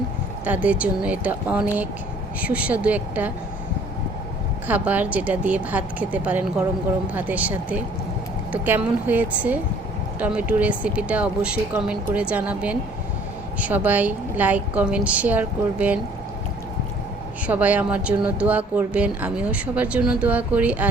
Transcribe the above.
তাদের জন্য এটা অনেক সুস্বাদু একটা খাবার, যেটা দিয়ে ভাত খেতে পারেন গরম গরম ভাতের সাথে। তো কেমন হয়েছে টমেটো রেসিপিটা অবশ্যই কমেন্ট করে জানাবেন। সবাই like, comment, share করবেন। সবাই আমার জন্য দোয়া করবেন, আমিও সবার জন্য দোয়া করি।